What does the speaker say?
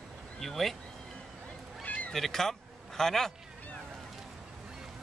You wait. Did it come? Hannah?